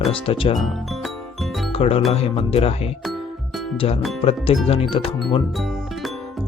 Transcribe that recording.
रस्त्याच्या कडेला हे मंदिर आहे, ज्या प्रत्येकजण इथं थांबून.